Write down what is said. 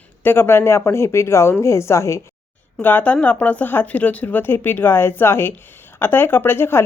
त्या कपड्याने आपण हे पीठ गाळून घ्यायचं आहे. गाळताना आपण असं हात फिरवत फिरवत हे पीठ गाळायचं आहे. आता या कपड्याच्या खाली.